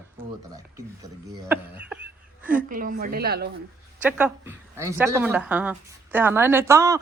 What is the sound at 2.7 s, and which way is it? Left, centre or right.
Speech, right.